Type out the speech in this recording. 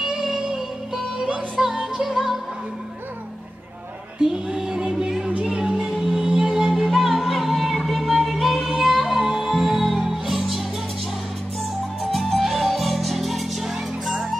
तेरे साजना, तेरे बिन जियो नहीं लगदा, मैं ते मर गई।